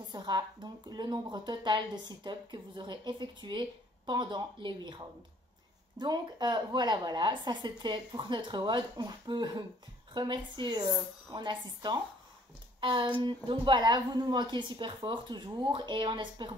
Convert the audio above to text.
Ce sera donc le nombre total de sit-ups que vous aurez effectué pendant les 8 rounds. Donc voilà, ça c'était pour notre WOD. On peut remercier mon assistant. Donc voilà, vous nous manquez super fort toujours et on espère.